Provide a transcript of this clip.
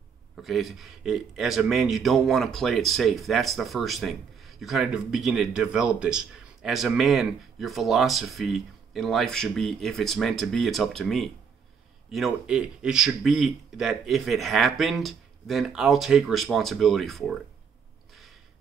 Okay, as a man, you don't want to play it safe. That's the first thing. You kind of begin to develop this. As a man, your philosophy in life should be, if it's meant to be, it's up to me. You know, it should be that if it happened, then I'll take responsibility for it.